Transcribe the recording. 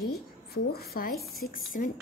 3, 4, 5, 6, 7.